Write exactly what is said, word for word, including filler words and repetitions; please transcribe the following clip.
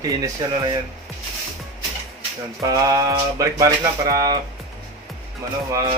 Kinis yan na yan. Yan, pa balik-balik lang para ano, ma.